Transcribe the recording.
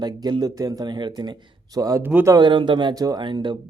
ಗೆಲ್ಲುತ್ತೆ ಅಂತಲೇ ಹೇಳ್ತೀನಿ. So ಅದ್ಭುತವಾಗಿರುವಂಥ match. And.